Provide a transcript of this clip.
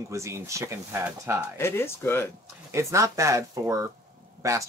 Cuisine chicken pad thai. It is good. It's not bad for bastard.